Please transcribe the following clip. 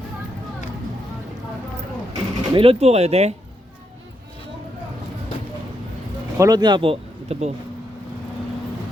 May load po kayo, te? Paload nga po. Ito po.